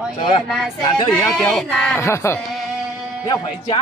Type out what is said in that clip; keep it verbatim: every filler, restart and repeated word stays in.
走了，懒得也要丢，要回家。